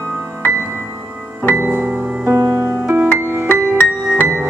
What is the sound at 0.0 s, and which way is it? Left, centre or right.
Music, right.